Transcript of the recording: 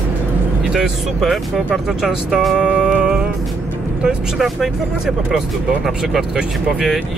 I to jest super, bo bardzo często to jest przydatna informacja po prostu, bo na przykład ktoś ci powie,